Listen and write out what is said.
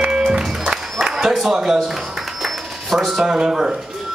Thanks a lot, guys. First time ever.